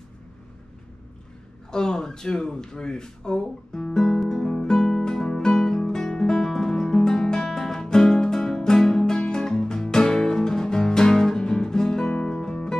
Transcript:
1, 2, 3, 4.